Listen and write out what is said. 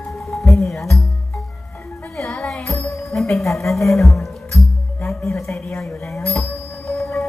ไม่เหลือหรอก ไม่เหลืออะไร ไม่เป็นแบบนั้นแน่นอน รักเดียวใจเดียวอยู่แล้ว